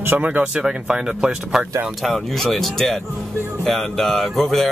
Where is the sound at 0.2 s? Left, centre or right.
Right.